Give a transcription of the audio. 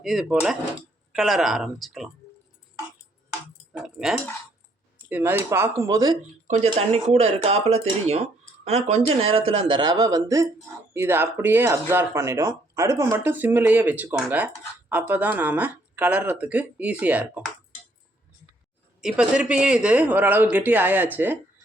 இது போல் கிளற ஆரம்பிச்சுக்கலாம். பாருங்க, இது மாதிரி பார்க்கும்போது கொஞ்சம் தண்ணி கூட இருக்காப்புல தெரியும். ஆனால் கொஞ்சம் நேரத்தில் அந்த ரவை வந்து இதை அப்படியே அப்சார்ப் பண்ணிடும். அடுப்பை மட்டும் சிம்மிலேயே வச்சுக்கோங்க. அப்போ தான் நாம் கலர்றதுக்கு ஈஸியாக இருக்கும். இப்போ திருப்பியும் இது ஓரளவு கெட்டி ஆயாச்சு.